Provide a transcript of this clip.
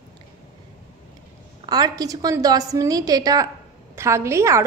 আর কিছুক্ষণ 10 মিনিট এটা থাকলেই আরও।